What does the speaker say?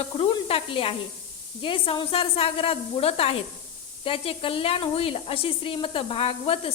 जखडून टाकले आहे. जे संसार सागरात बुडत आहेत त्याचे कल्याण होईल अशी श्रीमद भागवत.